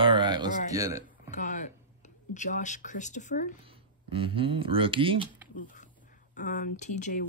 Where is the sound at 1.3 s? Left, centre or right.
Left.